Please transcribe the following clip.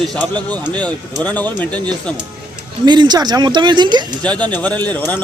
షాప్లకు అన్ని ఎవరైనా వాళ్ళు మెయింటైన్ చేస్తాము. మీరు ఇన్ఛార్జా మొత్తం మీరు దీనికి? ఇన్ఛార్జ్ అని ఎవరు లేరు, ఎవరన్నా.